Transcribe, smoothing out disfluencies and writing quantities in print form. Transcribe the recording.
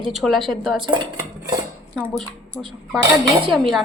যে ছোলা সেদ্ধ আছে। না, বসো বসো, বাটা দিয়েছি আমি।